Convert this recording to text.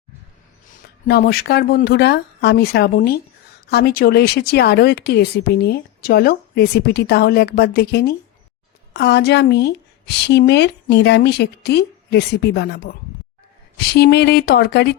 নমস্কার বন্ধুরা, আমি শ্রাবণী। আমি চলে এসেছি আরও একটি রেসিপি নিয়ে। চলো রেসিপিটি তাহলে একবার দেখে নিই। আজ আমি শিমের নিরামিষ একটি রেসিপি বানাবো। শিমের এই তরকারি।